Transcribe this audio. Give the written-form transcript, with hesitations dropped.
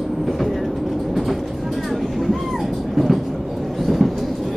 Yeah.